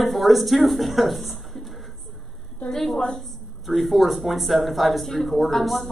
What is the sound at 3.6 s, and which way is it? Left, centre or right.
Speech, centre.